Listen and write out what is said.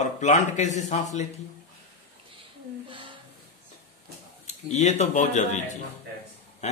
और प्लांट कैसे सांस लेती है, ये तो बहुत जरूरी चीज है।